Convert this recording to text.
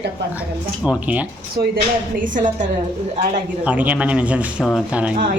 ಅಂತಾರಲ್ವಾ? So ಇದೆಲ್ಲ ಈ ಸಲ ಆ್ಯಡ್ ಆಗಿರೋದು. ಅಡುಗೆ ಮನೆ ವೆಸಲ್ಸ್ ಥರ ಇದೆ.